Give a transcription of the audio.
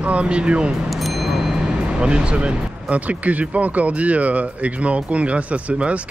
1 million en une semaine. Un truc que j'ai pas encore dit et que je me rends compte grâce à ce masque,